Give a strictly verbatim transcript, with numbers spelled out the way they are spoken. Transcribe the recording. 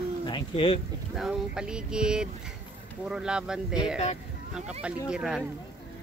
Thank you. Ng paligid. Puro lavender ang kapaligiran.